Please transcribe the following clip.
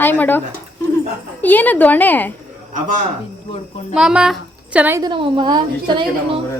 Hi ಮಾಡೋ. ಏನದು ದೊಣೆ? ಮಾಮ ಚೆನ್ನಾಗಿದ್ದೀರ? ಮಾಮ ಚೆನ್ನಾಗಿದ್ದೀನು.